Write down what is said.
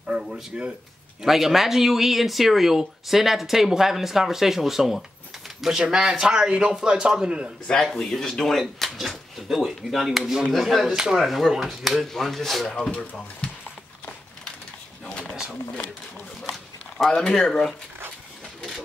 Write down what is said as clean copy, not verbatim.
Or works good. You know Like, imagine you eating cereal, sitting at the table, having this conversation with someone. But you're mad tired, you don't feel like talking to them. Exactly. You're just doing it just to do it. You're not even. You don't even. Doesn't that just come out of nowhere? Works good. Why don't you just say how's work going? No, that's how we did it before, bro. All right, let me hear it, bro.